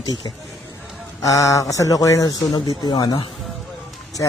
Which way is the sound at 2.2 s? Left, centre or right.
Left.